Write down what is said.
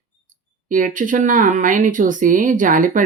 ఏడ్చుచున్న అమ్మాయిని చూసి జాలిపడి.